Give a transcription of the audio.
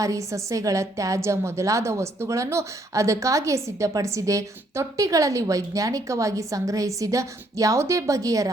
ಸಸ್ಯಗಳ ತ್ಯಾಜ್ಯ ಮೊದಲಾದ ವಸ್ತುಗಳನ್ನು ಅದಕ್ಕಾಗಿಯೇ ಸಿದ್ಧಪಡಿಸಿದೆ. ತೊಟ್ಟಿಗಳಲ್ಲಿ ವೈಜ್ಞಾನಿಕವಾಗಿ ಸಂಗ್ರಹಿಸಿದ ಯಾವುದೇ ಬಗೆಯ.